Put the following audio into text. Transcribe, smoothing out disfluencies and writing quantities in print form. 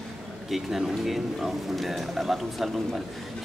Gegnern umgehen, auch von der Erwartungshaltung, weil